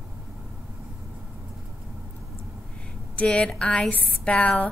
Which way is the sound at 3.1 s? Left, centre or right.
Centre.